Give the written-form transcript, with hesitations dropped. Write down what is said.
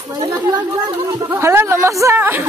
Hala, namasa.